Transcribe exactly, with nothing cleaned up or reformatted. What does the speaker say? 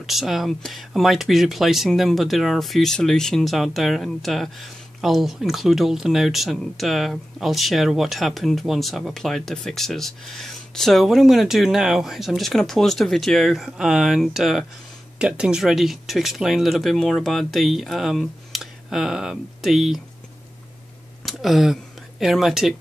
Um, I might be replacing them, but there are a few solutions out there, and uh, I'll include all the notes, and uh, I'll share what happened once I've applied the fixes. So what I'm gonna do now is I'm just gonna pause the video and uh, get things ready to explain a little bit more about the, um, uh, the uh, Airmatic.